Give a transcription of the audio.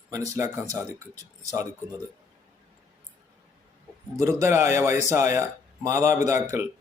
മനസ്സിലാക്കാൻ സാധിക്കുന്നത്. വൃദ്ധരായ വയസ്സായ മാതാപിതാക്കൾ.